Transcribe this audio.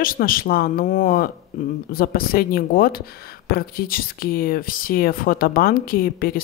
Шла, но за последний год практически все фотобанки